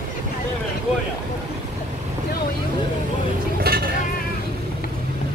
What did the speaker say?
Tem vergonha? Não, e o tinha um segurança aqui.